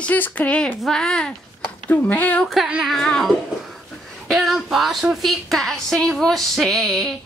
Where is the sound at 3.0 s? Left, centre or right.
Centre.